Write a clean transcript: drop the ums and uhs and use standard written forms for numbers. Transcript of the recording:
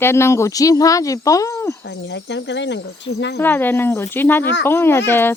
Tias 25 hnab tsis poob. Laj tias 25 hnab tsis poob, yog tias.